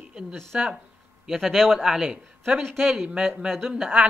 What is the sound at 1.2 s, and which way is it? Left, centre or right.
Speech, centre.